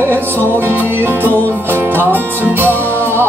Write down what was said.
서 있던 단추가.